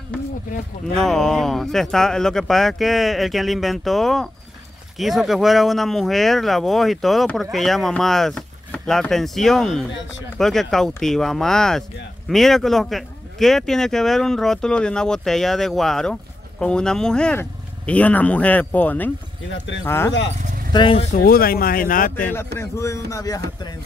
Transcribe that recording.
No, lo que pasa es que el quien le inventó quiso que fuera una mujer la voz y todo, porque llama más la atención, porque cautiva más. Mire ¿qué tiene que ver un rótulo de una botella de guaro con una mujer? Y una mujer ponen. Y la trenzuda. ¿Ah? Trenzuda, imagínate. La trenzuda de una vieja trenzuda.